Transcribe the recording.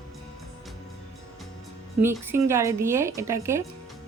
mixing জারে দিয়ে এটাকে